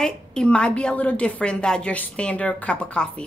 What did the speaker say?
It might be a little different than your standard cup of coffee.